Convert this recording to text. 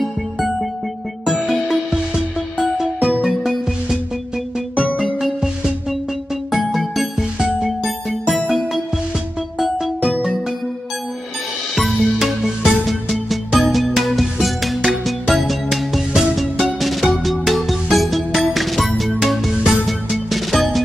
(no speech)